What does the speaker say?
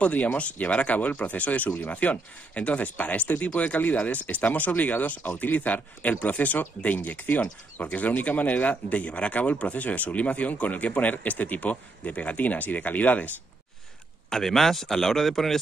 podríamos llevar a cabo el proceso de sublimación. Entonces, para este tipo de calidades estamos obligados a utilizar el proceso de inyección, porque es la única manera de llevar a cabo el proceso de sublimación con el que poner este tipo de pegatinas y de calidades. Además, a la hora de poner